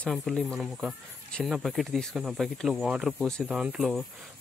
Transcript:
Example, మనం ఒక చిన్న బకెట్ తీసుకుని ఆ బకెట్లో వాటర్ పోసి దాంట్లో.